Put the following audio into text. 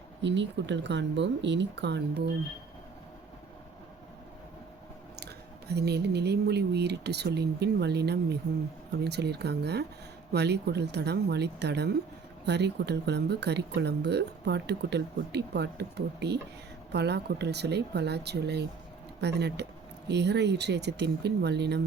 இனி கூட்டல் காண்போம், இனி காண்போம். 17. நிலைமொழி உயிரிற்று சொல்லின் பின் வல்லினம் மிகும் அப்படின்னு சொல்லியிருக்காங்க. வழி கூட்டல் தடம், வழித்தடம். கறி கூட்டல் குழம்பு, கறிக்குழம்பு. பாட்டு கூட்டல் போட்டி, பாட்டு போட்டி. பலா கூட்டல் சுளை, பலாச்சுளை. 18. இகர ஈற்று எச்சத்தின் பின் வல்லினம்.